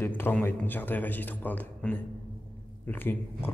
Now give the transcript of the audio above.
Тұра алмайтын жағдайға жетіп қалды. Міне, үлкен.